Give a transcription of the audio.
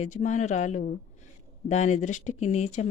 యజమానురాలు దాని దృష్టికి నీచ.